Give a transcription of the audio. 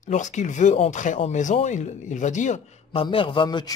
Lorsqu'il veut entrer en maison, il va dire: ma mère va me tuer.